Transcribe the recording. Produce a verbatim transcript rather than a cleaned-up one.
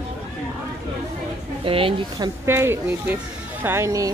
And you can pair it with this shiny.